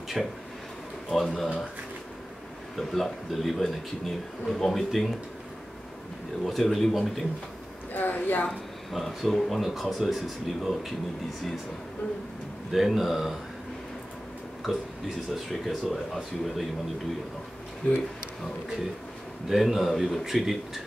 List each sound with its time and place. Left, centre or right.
0.2 s speech: centre
2.8 s speech: centre
6.4 s speech: centre
7.9 s speech: left
8.5 s speech: centre
12.7 s speech: centre
14.6 s speech: centre
19.5 s speech: centre